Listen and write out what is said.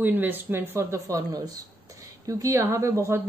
Investment for the foreigners, क्योंकि यहाँ पे बहुत।